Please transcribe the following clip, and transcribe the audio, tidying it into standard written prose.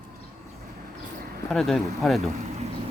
팔에도 해고, 팔에도.